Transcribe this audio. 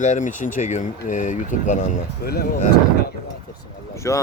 İçin çekiyorum YouTube kanalına. Öyle mi? Şu an.